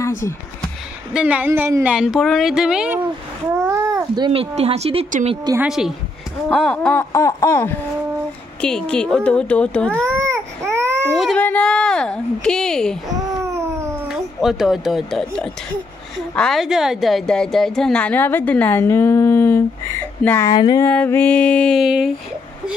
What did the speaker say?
হাসি। NAND NAND NAND পড়োনি তুমি? তুমি মিথ্যে হাসি দিচ্ছ, মিথ্যে হাসি। ও ও ও ও কি কি ও তো ও তো ও তো উঠবে না কি? ও তো ও তো ও তো ও তো আয় তো আয় তো আয় তো আয় তো আয় তো নানু হবে তো, নানু নানু হবে।